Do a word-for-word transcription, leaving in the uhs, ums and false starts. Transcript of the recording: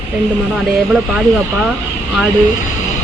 ரெண்டு மரம். அதை எவ்வளோ பாதுகாப்பாக ஆடு.